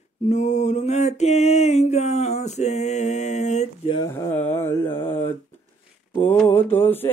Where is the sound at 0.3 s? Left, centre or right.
Left.